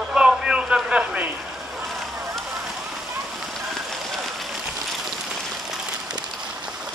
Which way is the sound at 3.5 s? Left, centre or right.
Centre.